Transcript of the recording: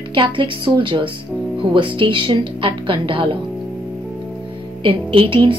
Catholic soldiers who were stationed at Khandala. In 18